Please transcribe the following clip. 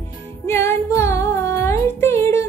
ഞാൻ വാഴ്ത്തിടുന്നു.